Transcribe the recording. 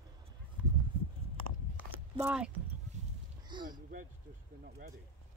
Bye. No, the red's just, they're not ready.